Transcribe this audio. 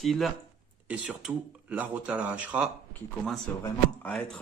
Et surtout la Rotala Ashra qui commence vraiment à être